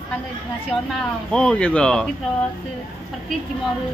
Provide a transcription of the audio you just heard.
Standar internasional. Oh gitu. Seperti Cimory.